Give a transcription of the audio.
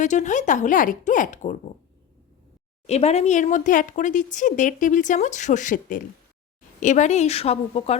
প্রয়োজন হয় তাহলে আরেকটু অ্যাড করব। এবার আমি এর মধ্যে অ্যাড করে দিচ্ছি 1.5 টেবিল চামচ সর্ষের তেল। এবারে এই সব উপকরণ।